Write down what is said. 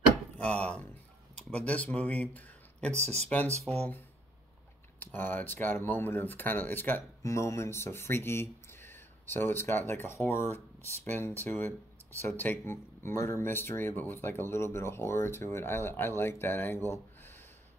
But this movie, it's suspenseful. It's got a moment of kind of, it's got moments of freaky. So it's got like a horror spin to it. So take murder mystery, but with like a little bit of horror to it. I like that angle.